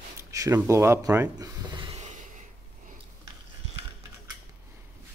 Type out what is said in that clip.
Shouldn't blow up, right?